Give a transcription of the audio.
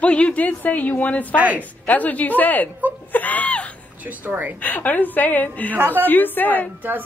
Well, you did say you wanted spice. Hey. That's what you said. True story. I'm just saying. How about this one? You said. Does